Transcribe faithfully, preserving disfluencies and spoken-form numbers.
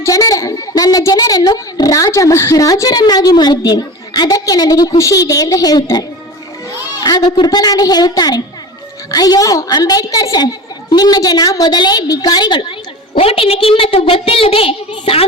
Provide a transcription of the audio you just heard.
ಜನರ ನನ್ನ ಜನರನ್ನು ರಾಜ ಮಹಾರಾಜರನ್ನಾಗಿ ಮಾಡಿದ್ದೇನೆ, ಅದಕ್ಕೆ ನನಗೆ ಖುಷಿ ಇದೆ ಎಂದು ಹೇಳುತ್ತಾರೆ. ಆಗ ಕೃಪಲಾನಿ ಹೇಳುತ್ತಾರೆ, ಅಯ್ಯೋ ಅಂಬೇಡ್ಕರ್ ಸರ್, ನಿಮ್ಮ ಜನ ಮೊದಲೇ ಬಿಕಾರಿಗಳು, ಓಟಿನ ಕಿಮ್ಮತ್ತು ಗೊತ್ತಿಲ್ಲದೆ.